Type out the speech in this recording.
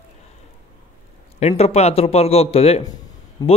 8 ರೂಪಾಯಿ 10 ರೂಪಾಯಿವರೆಗೂ ಹೋಗ್ತದೆ.